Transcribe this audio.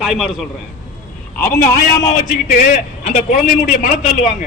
தாய்மார் சொல்றேன். அவங்க ஆயாமா வச்சுக்கிட்டு அந்த குழந்தையினுடைய மலை தள்ளுவாங்க.